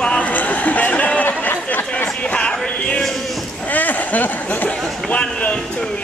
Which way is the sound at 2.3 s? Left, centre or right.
Centre.